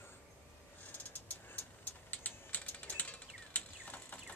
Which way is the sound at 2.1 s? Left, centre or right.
Left.